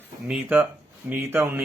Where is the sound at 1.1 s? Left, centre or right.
Right.